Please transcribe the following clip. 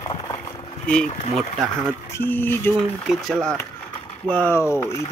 एक मोटा हाथी झूम के चला। वाओ।